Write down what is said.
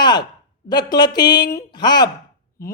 The clothing hub.